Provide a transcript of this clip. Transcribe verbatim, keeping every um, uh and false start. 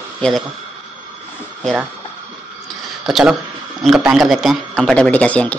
ये देखो, ये रहा। तो चलो इनको पहन कर देखते हैं कंफर्टेबिलिटी कैसी है इनकी।